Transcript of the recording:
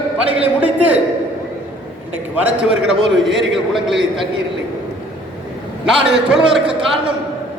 பணிகளை முடித்து இன்றைக்கு வறட்சி வருகிற போது ஏரிகள் குளங்களிலே தண்ணீர் இல்லை. நான் இதை சொல்வதற்கு காரணம்,